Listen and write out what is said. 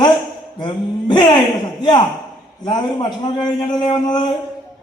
ഗംഭീരമായിട്ടുള്ള സദ്യ. എല്ലാവരും ഭക്ഷണമൊക്കെ കഴിഞ്ഞിട്ടല്ലേ വന്നത്?